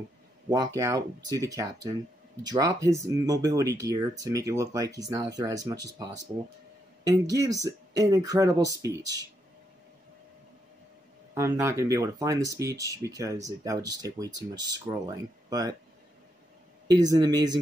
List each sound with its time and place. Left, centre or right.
0.5 s speech: centre
7.1 s speech: centre
11.3 s speech: centre
16.8 s speech: centre